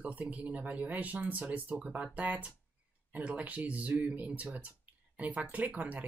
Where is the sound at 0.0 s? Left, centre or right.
Right.